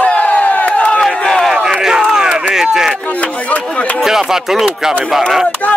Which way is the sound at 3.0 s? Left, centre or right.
Left.